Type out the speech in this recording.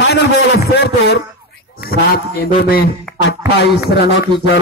Final ball of fourth over. 7 गेंदों में 28 रनों की जरूरत।